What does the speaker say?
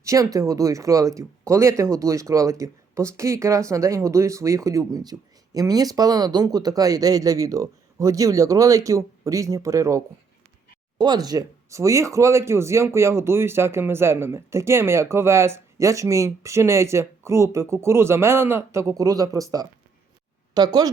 Чим ти годуєш кроликів? Коли ти годуєш кроликів? По скільки раз на день годуєш своїх улюбленців? І мені спала на думку така ідея для відео: годівля кроликів у різні пори року. Отже, своїх кроликів взимку я годую всякими зернами, такими як овес, ячмінь, пшениця, крупи, кукурудза мелена та кукурудза проста. Також